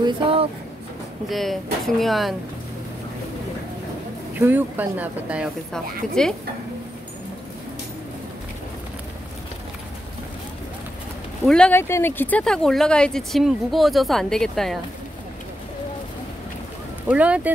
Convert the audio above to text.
여기서 이제 중요한 교육 받나 보다, 여기서. 그지? 올라갈 때는 기차 타고 올라가야지. 짐 무거워져서 안 되겠다, 야. 올라갈 때는.